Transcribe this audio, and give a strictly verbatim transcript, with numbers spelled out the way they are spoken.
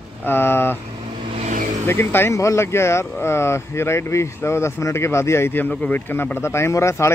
आ, लेकिन टाइम बहुत लग गया यार। आ, ये राइड भी दस मिनट के बाद ही आई थी, हम लोग को वेट करना पड़ा था। टाइम हो रहा है साढ़े।